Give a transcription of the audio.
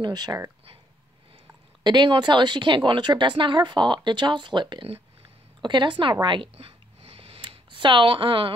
New shirt. It ain't gonna tell her she can't go on the trip. That's not her fault that y'all slipping. Okay, that's not right. So,